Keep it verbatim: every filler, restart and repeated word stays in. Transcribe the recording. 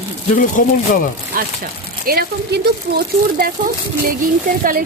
যেগুলো common colour. আচ্ছা, এরকম কিন্তু প্রচুর দেখো লেগিংসের কালেকশন।